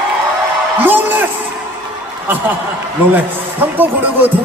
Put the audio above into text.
롤렉스! 롤렉스. 형 거 고르고.